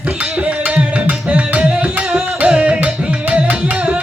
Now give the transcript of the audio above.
வேடமிட்ட வேலையா, வெற்றி வேலையா.